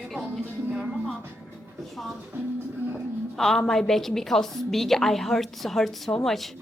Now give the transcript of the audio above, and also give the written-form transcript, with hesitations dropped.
Büyük olduğunu bilmiyorum ama şu an Ah, my back because big, I hurt so much.